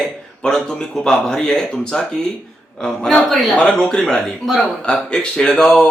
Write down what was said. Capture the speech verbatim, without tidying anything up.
परंतु मी खूप आभारी आहे तुमचा की अ, मला नोकरी लागली. मला नोकरी मिळाली. बरोबर. अ, एक शेळगाव.